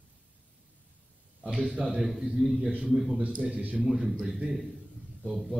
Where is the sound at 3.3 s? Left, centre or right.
Right.